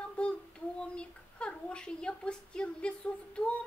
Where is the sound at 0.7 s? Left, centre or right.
Centre.